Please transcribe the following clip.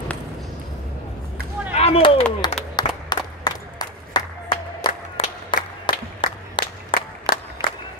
¡Vamos!